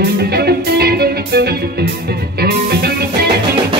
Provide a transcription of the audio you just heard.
(no speech)